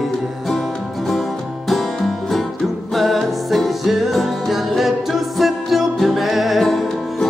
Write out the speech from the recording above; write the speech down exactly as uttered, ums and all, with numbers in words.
လူမစိတ်ရင်ပြန်လက်တူစပြုတ်ပြမယ်။